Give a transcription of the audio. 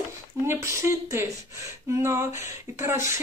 Nie przytysz. No i teraz się